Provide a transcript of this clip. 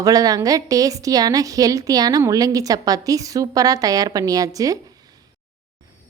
அவ்வளோதாங்க, டேஸ்டியான ஹெல்த்தியான முள்ளங்கி சப்பாத்தி சூப்பராக தயார் பண்ணியாச்சு.